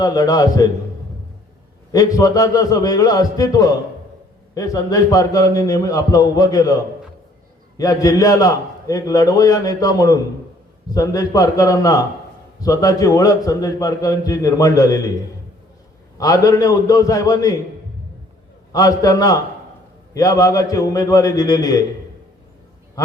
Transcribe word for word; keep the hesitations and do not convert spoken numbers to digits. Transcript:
लढा असेल, एक स्वतःचं असं वेगळं अस्तित्व हे संदेश पारकरांनी नेहमी आपलं उभं केलं. या जिल्ह्याला एक लढवय्या नेता म्हणून संदेश पारकरांना स्वतःची ओळख संदेश पारकरांची निर्माण झालेली आहे. आदरणीय उद्धव साहेबांनी आज त्यांना या भागाची उमेदवारी दिलेली आहे.